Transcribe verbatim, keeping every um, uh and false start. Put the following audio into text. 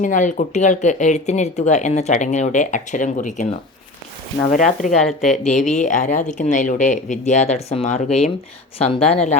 നാളിൽ കുട്ടികൾക്ക് എഴുത്തിനിരുത്തുക എന്ന ചടങ്ങിലൂടെ അക്ഷരം കുറിക്കുന്നു. നവരാത്രി കാലത്ത് ദേവിയെ ആരാധിക്കുന്നതിലൂടെ വിദ്യാതടസ്സം മാറുകയും സന്താന.